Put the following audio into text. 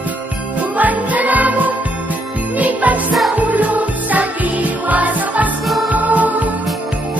Uban kanamo, ni pagsaulog sa diwa sa Pasko.